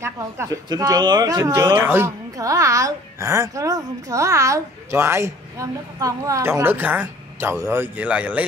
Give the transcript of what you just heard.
Xin chưa? Xin chưa trời? Không sữa hả? Hả? Con nó không sữa hả? Cho ai? Con Đức, con của cho con Đức hả? Trời ơi, vậy là lấy.